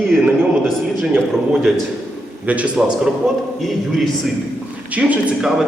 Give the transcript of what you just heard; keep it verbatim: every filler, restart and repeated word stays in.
І на ньому дослідження проводять В'ячеслав Скороход і Юрій Ситий. Чим же цікаве